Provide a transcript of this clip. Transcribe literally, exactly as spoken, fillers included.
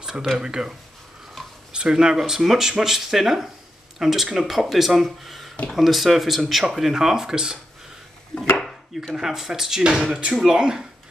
So there we go. So we've now got some much, much thinner. I'm just gonna pop this on, on the surface and chop it in half, 'cause you, you can have fettuccine that are too long.